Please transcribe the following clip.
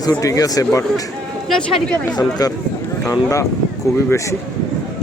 ঠিক আছে, বাট এখানকার ঠান্ডা খুবই বেশি।